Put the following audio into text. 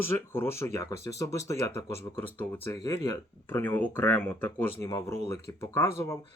Дуже хорошої якості. Особисто я також використовую цей гель, я про нього окремо також знімав ролики, показував.